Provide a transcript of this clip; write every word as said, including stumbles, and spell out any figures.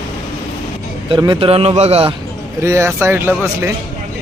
तर मित्रांनो, बघा, रिया साईडला बसले.